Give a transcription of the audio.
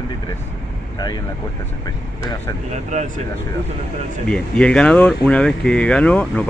23, ahí en la cuesta Chaspeño, pleno centro En la entrada del centro, de la ciudad. Justo en la entrada del centro. Bien, y el ganador, una vez que ganó, no